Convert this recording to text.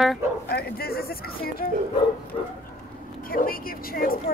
Is this Cassandra? Can we give transport?